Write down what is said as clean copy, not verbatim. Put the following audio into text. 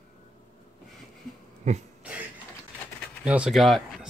We also got